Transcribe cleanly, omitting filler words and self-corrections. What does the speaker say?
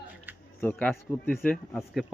তো কাজ করতেছে আজকে।